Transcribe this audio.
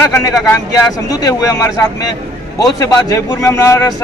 करने का काम किया। समझौते हुए हमारे साथ में बहुत से बात जयपुर में हमारे।